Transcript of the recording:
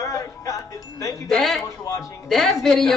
Alright, guys. Thank you guys so much for watching. That video.